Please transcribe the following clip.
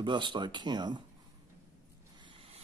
The best I can.